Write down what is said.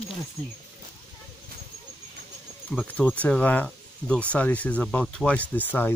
Bactrocera dorsalis is about twice the size